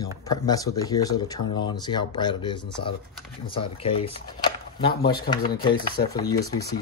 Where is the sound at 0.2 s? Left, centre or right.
Centre.